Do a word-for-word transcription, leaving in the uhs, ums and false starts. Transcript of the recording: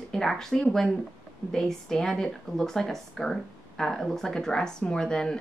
It actually, when they stand, it looks like a skirt. Uh, it looks like a dress more than